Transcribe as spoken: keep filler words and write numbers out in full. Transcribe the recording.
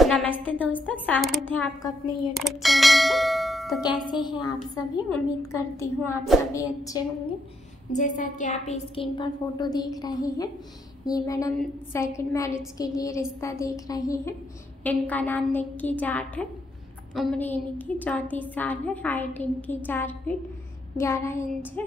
नमस्ते दोस्तों, स्वागत है आपका अपने यूट्यूब चैनल पर। तो कैसे हैं आप सभी? उम्मीद करती हूँ आप सभी अच्छे होंगे। जैसा कि आप स्क्रीन पर फोटो देख रहे हैं, ये madam second marriage के लिए रिश्ता देख रही हैं। इनका नाम निक्की जाट है। उम्र इनकी चौंतीस साल है। हाइट इनकी चार फीट ग्यारह इंच है।